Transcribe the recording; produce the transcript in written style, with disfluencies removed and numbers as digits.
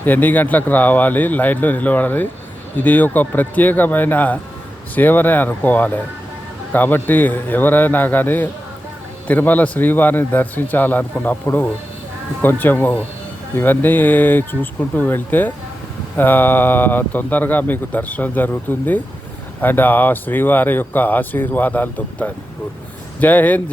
ఎన్ని గంటలకు రావాలి, లైన్లో నిలబడాలి. ఇది ఒక ప్రత్యేకమైన సేవనే అనుకోవాలి. కాబట్టి ఎవరైనా కానీ తిరుమల శ్రీవారిని దర్శించాలనుకున్నప్పుడు కొంచెము ఇవన్నీ చూసుకుంటూ వెళ్తే తొందరగా మీకు దర్శనం జరుగుతుంది. అండ్ ఆ శ్రీవారి యొక్క ఆశీర్వాదాలు దొరుకుతాయి మీకు. జై హింద్.